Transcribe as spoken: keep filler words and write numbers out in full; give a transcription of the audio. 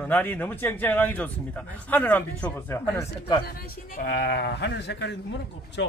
날이 너무 쨍쨍하게 좋습니다. 하늘 한번 비춰보세요. 하늘 색깔. 와, 하늘 색깔이 너무나 곱죠.